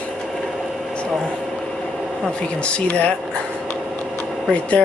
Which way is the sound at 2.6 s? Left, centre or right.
Left.